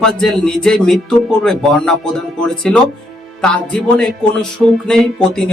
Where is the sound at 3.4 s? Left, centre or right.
Centre.